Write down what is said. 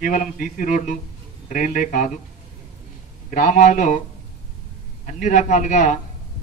కేవలం సీసీ రోడ్లు, డ్రైన్లే కాదు, గ్రామాల్లో అన్ని రకాలుగా.